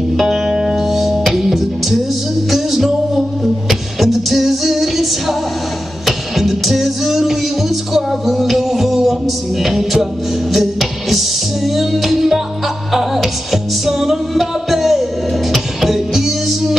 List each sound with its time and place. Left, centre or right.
0.1 s music: centre